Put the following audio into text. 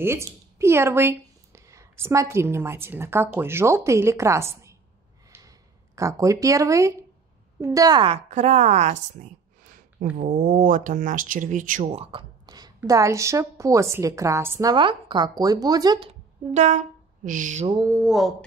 Первый. Смотри внимательно, какой, желтый или красный? Какой первый? Да, красный. Вот он, наш червячок. Дальше, после красного, какой будет? Да, желтый.